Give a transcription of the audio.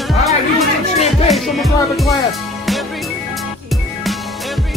All right, we want some champagne. Someone grab a glass.